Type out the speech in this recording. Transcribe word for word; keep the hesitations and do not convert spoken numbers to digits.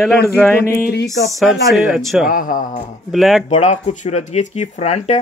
पहला डिजाइन ही का सबसे अच्छा। हाँ हाँ हाँ ब्लैक। बड़ा खूबसूरत। ये इसकी फ्रंट है।